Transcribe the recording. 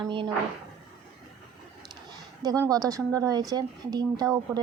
নামিয়ে নেব। দেখুন কত সুন্দর হয়েছে, ডিমটাও ওপরে।